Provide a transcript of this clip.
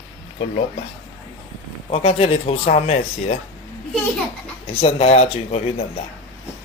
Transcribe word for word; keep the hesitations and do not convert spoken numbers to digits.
個鹿啊！哇，家姐你套衫咩事咧？起身睇下轉個圈得唔得？